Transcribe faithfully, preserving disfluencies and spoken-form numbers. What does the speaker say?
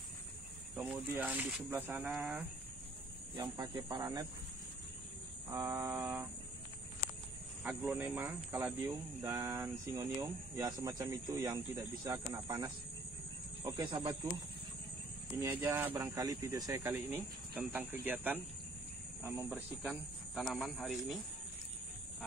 Kemudian di sebelah sana yang pakai paranet, uh, aglonema, caladium, dan syngonium, ya semacam itu yang tidak bisa kena panas. Oke sahabatku, ini aja barangkali video saya kali ini tentang kegiatan uh, membersihkan tanaman hari ini.